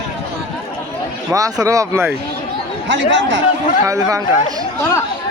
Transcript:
মাছের অভাব নাই, খালি পাঙ্গাস। খালি পাঙ্কাশ।